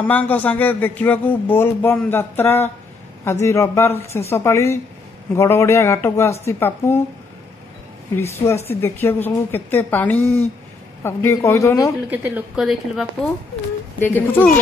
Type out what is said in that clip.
ମାମାଙ୍କ ସାଙ୍ଗେ ଦେଖିବାକୁ ବୋଲବମ୍ ଯାତ୍ରା। ଆଜି ରବିବାର ଶେଷ ପାଳି। ଗଡ଼ଗଡ଼ିଆ ଘାଟକୁ ଆସିଛି ପାପୁ, ରିସୁ ଆସିଛି ଦେଖିବାକୁ ସବୁ କେତେ ପାଣି। ପାପୁ, ଟିକେ କହିଦଉନୁ। ଦେଖିଲୁ କେତେ ଲୋକ, ଦେଖିଲୁ ବାପୁ, ଦେଖୁଛୁ?